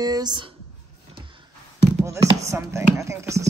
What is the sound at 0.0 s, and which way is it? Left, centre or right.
Speech, centre.